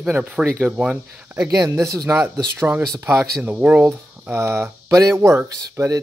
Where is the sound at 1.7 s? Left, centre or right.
Right.